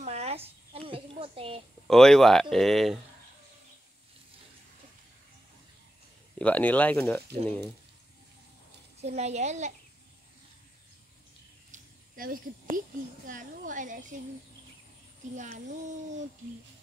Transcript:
Mas, kan nek sing putih. Oh, iwake. Iwak nila iku ndak jenenge. Jenenge elek. Lah wis gedhi di nganu enek sing di nganu di.